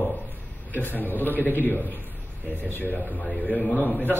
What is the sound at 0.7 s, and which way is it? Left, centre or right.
A man's voice, left.